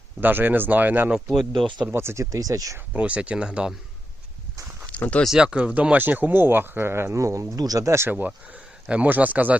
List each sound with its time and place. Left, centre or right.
0.2 s speech: right
1.1 s speech: centre
1.9 s speech: right
2.3 s speech: right
2.7 s speech: centre
4.9 s speech: centre
5.2 s speech: centre; by 8.1 s right
8.3 s speech: centre